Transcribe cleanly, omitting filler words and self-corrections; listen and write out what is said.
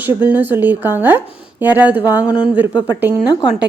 சொல்லியிருக்காங்க. யாராவது வாங்கணும்னு விருப்பப்பட்டீங்கன்னா கான்டாக்ட்.